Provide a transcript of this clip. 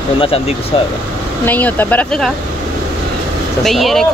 सोना चांदी गुस्सा होगा। नहीं होता। बर्फ दिखा भाई, ये देखो।